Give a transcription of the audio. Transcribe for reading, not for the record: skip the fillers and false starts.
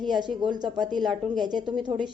ही अशी गोल चपाती लाटून घ्यायची. तुम्ही थोडी.